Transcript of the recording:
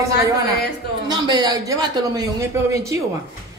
Esto. No, hombre, llévatelo, me dijo, un espejo bien chivo, ma.